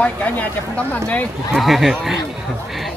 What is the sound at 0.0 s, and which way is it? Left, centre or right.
Speech, left.